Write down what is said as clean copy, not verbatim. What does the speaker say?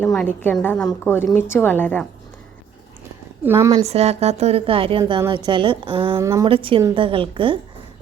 മടിക്കേണ്ട, നമുക്ക് ഒരുമിച്ച് വളരാം. നാം മനസ്സിലാക്കാത്ത ഒരു കാര്യം എന്താണെന്ന് വെച്ചാൽ, നമ്മുടെ ചിന്തകൾക്ക്